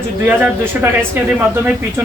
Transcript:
2200 টাকা স্ক্যানের মাধ্যমে পিছনে।